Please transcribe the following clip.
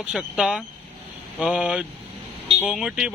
शकता कोंगुटी.